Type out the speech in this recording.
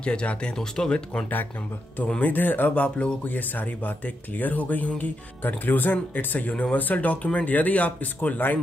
किए जाते हैं दोस्तों with contact number. तो उम्मीद है अब आप लोगों को ये सारी बातें क्लियर हो गई होंगी। Conclusion, it's a universal document. यदि आप इसको लाइन